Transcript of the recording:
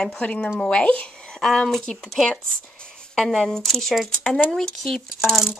I'm putting them away. We keep the pants and then t-shirts, and then we keep